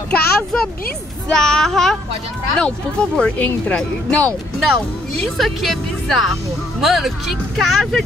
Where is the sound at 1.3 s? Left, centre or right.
Centre.